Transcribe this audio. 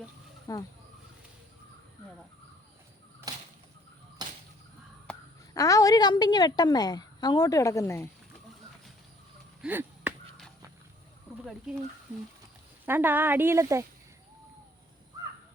ആ ആ ഒരു കമ്പിഞ്ഞ് വെട്ടമ്മേ അങ്ങോട്ട് കിടക്കുന്നേ. വേണ്ട, ആ അടിയിലത്തെ.